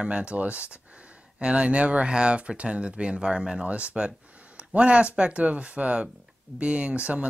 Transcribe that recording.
Environmentalist, and I never have pretended to be environmentalist, but one aspect of being someone